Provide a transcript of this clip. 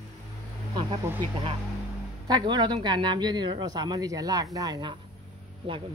ครับผมปิดนะฮะ ถ้าเกิดว่าเราต้องการน้ำเยอะนี่เราสามารถที่จะลากได้นะฮะ ลาก